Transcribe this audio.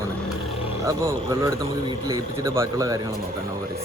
അപ്പോൾ വെള്ളം എടുത്ത് നമുക്ക് വീട്ടിൽ ഏൽപ്പിച്ചിട്ട് ബാക്കിയുള്ള കാര്യങ്ങൾ നോക്കാം. No worries.